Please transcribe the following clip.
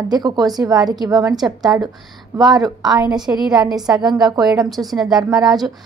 మధ్యకు కోసి వారికి ఇవ్వమని చెప్తాడు. వారు ఆయన శరీరాన్ని సగంగా కోయడం చూసిన ధర్మరాజు.